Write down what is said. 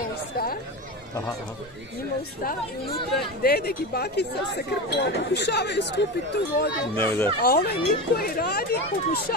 Usta. Njima usta i unutra i dedek i bakica sa krpom pokušavaju skupiti tu vodu. Nemoj da. A ovaj lik koji radi pokušava.